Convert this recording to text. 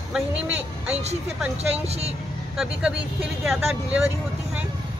महीने में 80 से 85, कभी कभी इससे भी ज़्यादा डिलीवरी होती है।